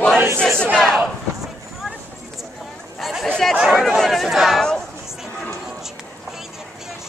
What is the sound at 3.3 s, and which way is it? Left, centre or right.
Speech, centre.